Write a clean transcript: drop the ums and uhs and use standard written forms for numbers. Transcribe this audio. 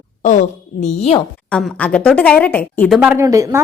ഓ നീയോ? അകത്തോട്ട് കയറട്ടെ. ഇതും പറഞ്ഞുകൊണ്ട്.